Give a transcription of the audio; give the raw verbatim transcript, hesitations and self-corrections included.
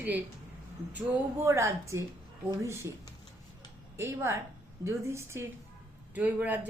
যৌবরাজ্যে অভিষেক। এইবার যুধিষ্ঠির যৌবরাজ্যে।